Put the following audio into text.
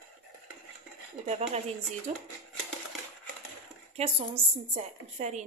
ودابا غادي نزيدو كاس ونص نتاع الفرينة.